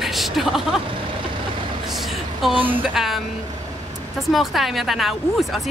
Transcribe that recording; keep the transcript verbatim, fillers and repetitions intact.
Stehen. Und ähm, das macht einem ja dann auch aus. Also